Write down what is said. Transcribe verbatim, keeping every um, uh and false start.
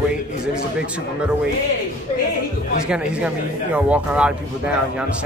He's a, he's a big super middleweight. He's gonna he's gonna be you know walking a lot of people down. You know what I'm saying?